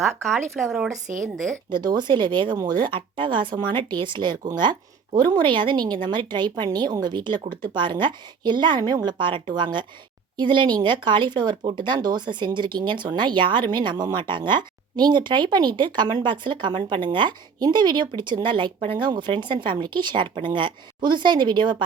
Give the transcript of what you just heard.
காலிஃப்ளவரோடு சேர்ந்து இந்த தோசையில் வேகும் போது அட்டகாசமான டேஸ்ட்டில் இருக்குங்க. ஒரு முறையாவது நீங்கள் இந்த மாதிரி ட்ரை பண்ணி உங்கள் வீட்டில் கொடுத்து பாருங்கள், எல்லாருமே உங்களை பாராட்டுவாங்க. இதில் நீங்கள் காலிஃப்ளவர் போட்டு தான் தோசை செஞ்சுருக்கீங்கன்னு சொன்னால் யாருமே நம்ப மாட்டாங்க. நீங்கள் ட்ரை பண்ணிவிட்டு கமெண்ட் பாக்ஸில் கமெண்ட் பண்ணுங்கள். இந்த வீடியோ பிடிச்சிருந்தால் லைக் பண்ணுங்கள், உங்கள் ஃப்ரெண்ட்ஸ் அண்ட் ஃபேமிலிக்கு ஷேர் பண்ணுங்கள். புதுசாக இந்த வீடியோவை